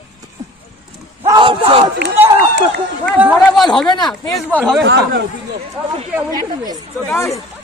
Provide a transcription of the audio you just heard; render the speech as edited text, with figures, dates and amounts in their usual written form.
বড় বল হবে না, পেস বল হবে না।